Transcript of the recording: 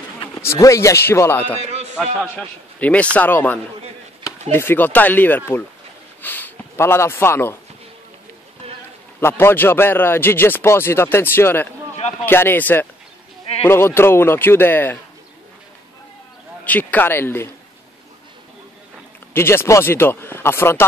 Sgueglia scivolata. Rimessa Roman. In difficoltà il Liverpool. Palla d'Alfano. L'appoggio per Gigi Esposito, attenzione. Chianese. 1 contro 1, chiude Ciccarelli. Gigi Esposito affrontato.